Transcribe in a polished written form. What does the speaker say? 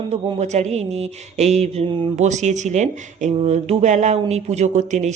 ব্রহ্মচারী ইনি এই বসিয়েছিলেন। দুবেলা উনি পুজো করতেন এই।